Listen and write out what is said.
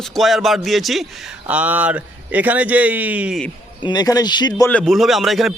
Square বার দিয়েছি। আর এখানে যে এখানে শীট বললে ভুল হবে, আমরা এখানে।